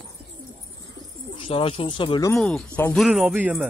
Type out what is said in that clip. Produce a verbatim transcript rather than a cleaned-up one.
Kuşlar aç olursa böyle mi olur? Saldırın abi yeme.